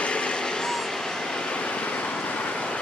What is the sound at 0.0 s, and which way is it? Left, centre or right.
Vehicle, left.